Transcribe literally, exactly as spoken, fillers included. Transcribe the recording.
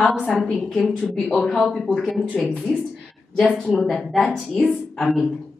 How something came to be or how people came to exist, just know that that is a myth.